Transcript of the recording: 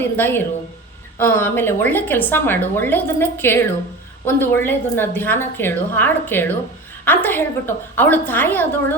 ಇರು, ಆಮೇಲೆ ಒಳ್ಳೆ ಕೆಲಸ ಮಾಡು, ಒಳ್ಳೆಯದನ್ನೇ ಕೇಳು, ಒಂದು ಒಳ್ಳೆಯದನ್ನು ಧ್ಯಾನ ಕೇಳು, ಹಾಡು ಕೇಳು ಅಂತ ಹೇಳಿಬಿಟ್ಟು ಅವಳು ತಾಯಿ ಆದವಳು.